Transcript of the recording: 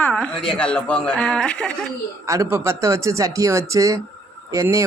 Video காலில் போங்க. அடுப்பை பற்ற வச்சு சட்டியை வச்சு எண்ணெயை.